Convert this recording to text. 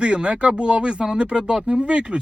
Людина, яка була визнана непридатним, виключно.